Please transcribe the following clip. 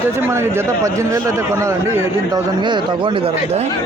వచ్చేసి మనకి జత 18,000 అయితే కొన్నారండి. 18,000కి తక్కువ ధర అంతే.